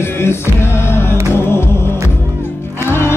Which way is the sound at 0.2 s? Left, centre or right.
Left.